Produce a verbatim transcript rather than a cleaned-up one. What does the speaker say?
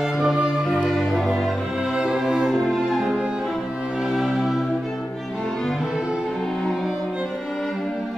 (no speech)